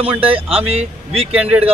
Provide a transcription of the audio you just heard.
म्हणटाय आमी week candidate.